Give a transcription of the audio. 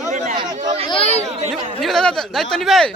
নিবে দাদা, দায়িত্ব নিবে।